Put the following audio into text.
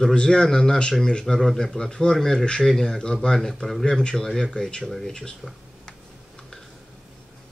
Друзья, на нашей международной платформе решения глобальных проблем человека и человечества.